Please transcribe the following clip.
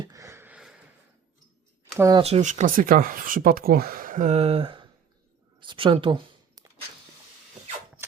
To raczej już klasyka w przypadku sprzętu.